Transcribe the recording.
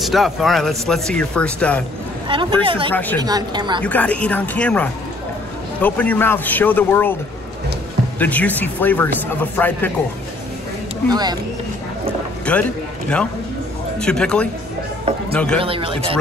Stuff. All right, let's see your first I don't think I like eating on camera. You got to eat on camera. Open your mouth, show the world the juicy flavors of a fried pickle. Okay. Good? No? Too pickly? No good? Really, really good.